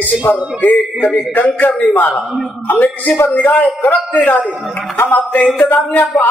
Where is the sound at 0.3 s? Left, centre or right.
Left.